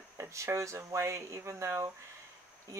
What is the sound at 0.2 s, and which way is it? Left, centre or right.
Speech, right.